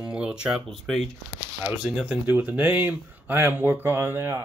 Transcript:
Memorial Chapel's page. Obviously nothing to do with the name. I am working on that.